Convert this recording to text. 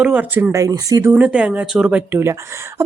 കുറച്ചുണ്ടായിനി. സിധുവിന് തേങ്ങാച്ചോറ് പറ്റൂല.